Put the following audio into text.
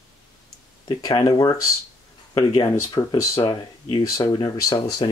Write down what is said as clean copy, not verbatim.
It kind of works, but again, its purpose use, I would never sell this to